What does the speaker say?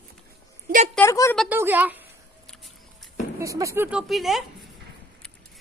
देख तेरे को बताऊं क्या, इस बस की टोपी दे।